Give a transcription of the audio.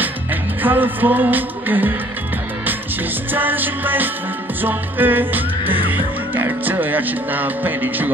And colorful, yeah. 其实真是每分钟与你，该这样是那陪你去。